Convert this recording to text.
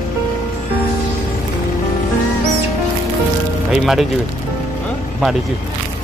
ଭାଇ ମାଡ଼ି ଯିବେ, ମାଡ଼ି ଯିବେ।